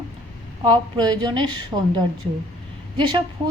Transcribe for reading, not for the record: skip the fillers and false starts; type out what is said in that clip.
অপ্রয়োজনের সৌন্দর্য। যেসব ফুল।